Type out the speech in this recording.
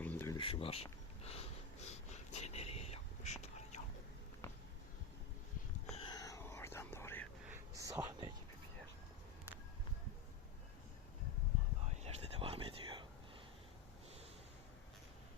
Dönüşü var. Diye nereye yapmışlar ya? Oradan da oraya sahne gibi bir yer. Daha ileride devam ediyor.